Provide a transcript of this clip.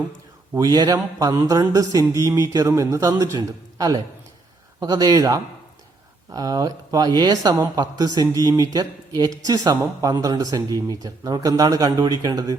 ഉയരം 12 സെന്റിമീറ്ററും എന്ന് തന്നിട്ടുണ്ട്, അല്ലെ? നമുക്കത് എഴുതാം. എ സമം 10 സെന്റിമീറ്റർ, എച്ച് സമം 12 സെന്റിമീറ്റർ. നമുക്ക് എന്താണ് കണ്ടുപിടിക്കേണ്ടത്?